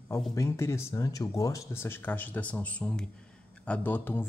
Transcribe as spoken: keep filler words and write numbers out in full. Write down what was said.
Algo bem interessante, eu gosto dessas caixas da Samsung, adotam um